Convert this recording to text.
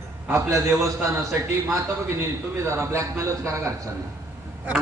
आपल्या देवस्थानासाठी. माता भगिनी, तुम्ही जरा ब्लॅकमेलच करा घरच्यांना.